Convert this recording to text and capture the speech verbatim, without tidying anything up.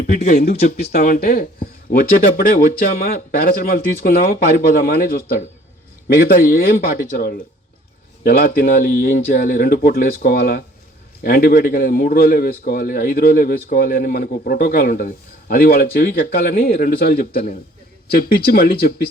రిపీట్గా ఎందుకు చెప్పిస్తామంటే వచ్చేటప్పుడే వచ్చామా, పారాసెటమాల్ తీసుకుందామా, పారిపోదామా అని చూస్తాడు. మిగతా ఏం పాటించరు వాళ్ళు. ఎలా తినాలి, ఏం చేయాలి, రెండు పూటలు వేసుకోవాలా, యాంటీబయాటిక్ అనేది మూడు రోజులే వేసుకోవాలి, ఐదు రోజులే వేసుకోవాలి అని మనకు ప్రోటోకాల్ ఉంటుంది. అది వాళ్ళ చెవికి ఎక్కాలని రెండుసార్లు చెప్తాను నేను. చెప్పించి మళ్ళీ చెప్పిస్తాను.